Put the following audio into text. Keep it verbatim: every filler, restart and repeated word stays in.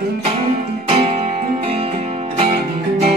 (no speech)